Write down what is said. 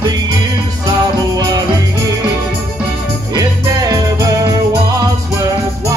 The use of worrying? It never was worthwhile.